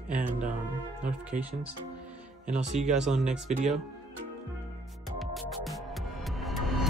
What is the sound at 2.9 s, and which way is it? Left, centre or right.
Speech, centre.